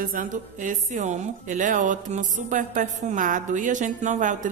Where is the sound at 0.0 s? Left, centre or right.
Right.